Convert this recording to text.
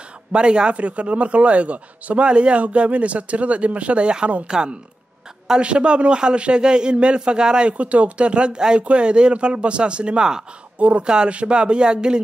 Bariga Africa dhan marka loo eego, Soomaaliya ayaa hogaaminaysa tirada dhimashada ee xanuunkan. Al-Shabaabna waxaa la sheegay in meel fagaara ay ku toogteen rag ay ku eedeeyeen fal basaasnimo. Ururka Al-Shabaab ayaa gelin.